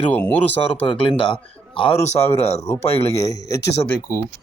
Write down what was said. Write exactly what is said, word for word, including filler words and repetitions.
ಇರುವ ಮೂರು ಸಾವಿರ ರೂಪಾಯಿಗಳಿಂದ ಆರು ಸಾವಿರ ರೂಪಾಯಿಗಳಿಗೆ ಹೆಚ್ಚಿಸಬೇಕು.